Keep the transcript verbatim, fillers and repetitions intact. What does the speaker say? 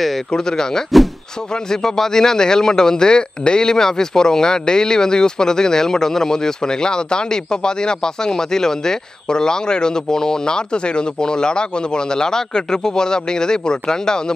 கொடுத்துருக்காங்க. So friends, இப்போ பார்த்தீங்கன்னா இந்த ஹெல்மெட்டை வந்து டெய்லியுமே ஆஃபீஸ் போகிறவங்க டெய்லி வந்து யூஸ் பண்ணுறதுக்கு இந்த ஹெல்மெட்டை வந்து நம்ம வந்து யூஸ் பண்ணிக்கலாம். அதை தாண்டி இப்போ பார்த்தீங்கன்னா பசங்க மத்தியில் வந்து ஒரு லாங் ரைடு வந்து போகணும், நார்த்து சைடு வந்து போகணும், லடாக் வந்து போகணும். அந்த லடாக் ட்ரிப்பு போகிறது அப்படிங்கிறது இப்போ ஒரு ட்ரெண்டாக வந்து